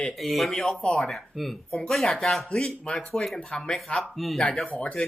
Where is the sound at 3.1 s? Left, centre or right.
Centre.